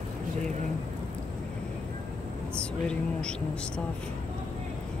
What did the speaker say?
Really, it's very emotional stuff.